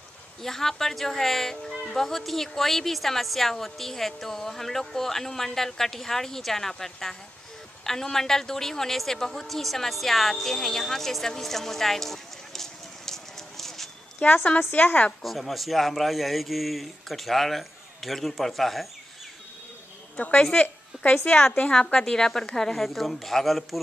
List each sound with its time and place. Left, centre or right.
0.4 s a woman's voice: centre
14.2 s a woman's voice: left
15.2 s speech: centre
20.2 s a woman's voice: left
20.9 s a woman's voice: centre
21.3 s a woman's voice: left; by 23.8 s centre